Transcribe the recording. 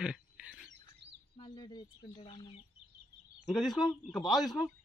మళ్ళీ తెచ్చుకుంటాడు అన్ననే. ఇంకా తీసుకో, ఇంకా బాగా తీసుకో.